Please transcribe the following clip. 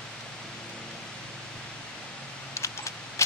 (no speech)